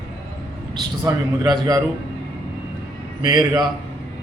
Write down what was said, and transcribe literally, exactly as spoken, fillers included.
కృష్ణస్వామి ముదిరాజ్ గారు మేయర్గా.